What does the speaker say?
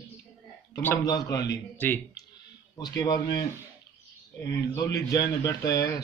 तमाम जांच करा ली जी। उसके बाद में लवली जैन बैठता है।